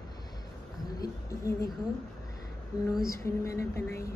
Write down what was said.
और ये देखो नोज पिन मैंने बनाई।